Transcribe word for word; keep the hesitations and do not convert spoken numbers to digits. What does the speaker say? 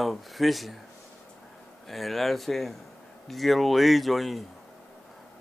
Fishing. And like I said, you get a little age on you.